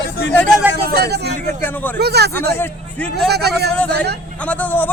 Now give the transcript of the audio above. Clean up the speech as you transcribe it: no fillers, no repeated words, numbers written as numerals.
এটা সিন্ডিকেট কেন করে? রোজা আছি ভাই। আমাদের সিট রোজা থাকি। আমাদের।